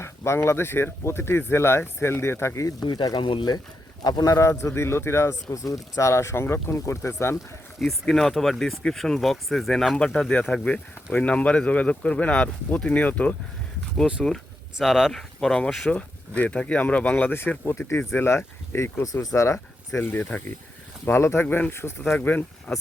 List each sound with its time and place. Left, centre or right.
0.0 s speech: left
2.8 s speech: left
4.0 s speech: left
4.4 s speech: left
7.3 s speech: centre
10.2 s speech: centre
14.3 s speech: centre; by 19.0 s left
19.0 s speech: left
20.0 s speech: left
21.4 s speech: centre
21.7 s speech: left